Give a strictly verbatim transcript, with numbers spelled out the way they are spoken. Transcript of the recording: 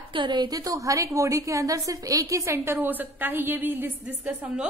कर रहे थे तो हर एक बॉडी के अंदर सिर्फ एक ही सेंटर हो सकता है, ये भी डिस्कस हम लोग।